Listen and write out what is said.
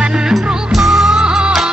នរូបបង។